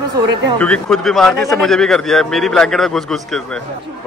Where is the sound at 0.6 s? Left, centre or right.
Centre.